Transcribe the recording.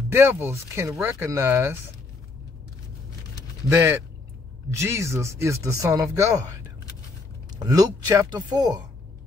Devils can recognize that Jesus is the Son of God. Luke chapter 4.